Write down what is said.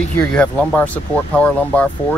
Here you have lumbar support, power lumbar, 4